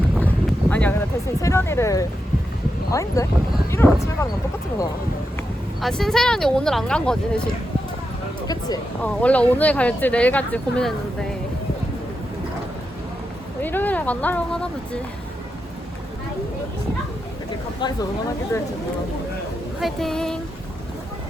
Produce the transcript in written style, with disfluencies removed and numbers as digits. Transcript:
아니야, 근데 대신 세련이를 아닌데? 일요일 아침에 가는 건 똑같은 거잖아. 아, 신세련이 오늘 안 간 거지, 대신. 그치? 어, 원래 오늘 갈지 내일 갈지 고민했는데 일요일에 만나려고 하나 보지. 이렇게 가까이서 응원하기도 할줄 몰랐네. 화이팅!